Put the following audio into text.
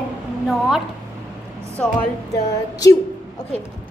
Not solve the cube. Okay.